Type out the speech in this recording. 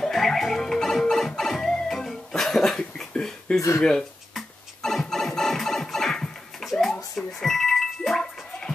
Who's it again?